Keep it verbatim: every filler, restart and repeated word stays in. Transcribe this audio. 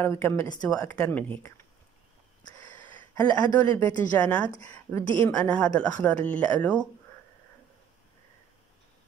ويكمل استواء أكتر من هيك. هلا هدول الباذنجانات بدي أقيم أنا هذا الأخضر اللي لإله.